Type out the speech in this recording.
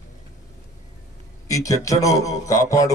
ఈ చెట్లను కాపాడు.